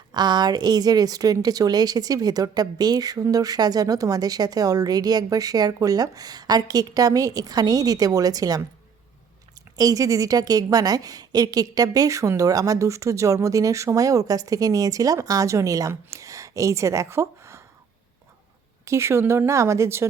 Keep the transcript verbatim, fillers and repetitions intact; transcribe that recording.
আর এই যে রেস্টুরেন্টে চলে এসেছি, ভেতরটা বেশ সুন্দর সাজানো, তোমাদের সাথে অলরেডি একবার শেয়ার করলাম। আর কেকটা আমি এখানেই দিতে বলেছিলাম। এই যে দিদিটা কেক বানায়, এর কেকটা বেশ সুন্দর। আমার দুষ্টুর জন্মদিনের সময় ওর কাছ থেকে নিয়েছিলাম, আজও নিলাম। এই যে দেখো কি সুন্দর না আমাদের জন্য।